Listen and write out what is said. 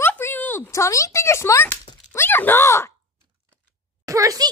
What for you, little dummy? You think you're smart? Well, you're not! Percy,